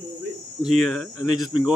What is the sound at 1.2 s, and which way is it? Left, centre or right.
Speech, centre.